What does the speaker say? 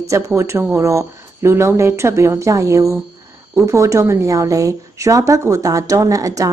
ကြက်ဖိုးထွန်းကိုတော့လူလုံးလေးထွက်ပြီးတော့ပြရဲဘူး။ဦးဖိုးထွန်းမမြောက်လဲရွာဘက်ကိုသာတောလမ်းအတို